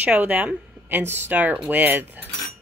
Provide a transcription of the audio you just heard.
Show them and start with.